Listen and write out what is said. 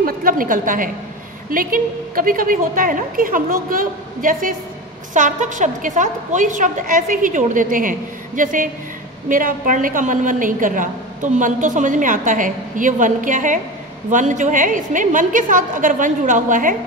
मतलब निकलता है। लेकिन कभी कभी होता है ना कि हम लोग जैसे सार्थक शब्द के साथ कोई शब्द ऐसे ही जोड़ देते हैं, जैसे मेरा पढ़ने का मन मन नहीं कर रहा, तो मन तो समझ में आता है, ये वन क्या है, वन जो है इसमें मन के साथ अगर वन जुड़ा हुआ है।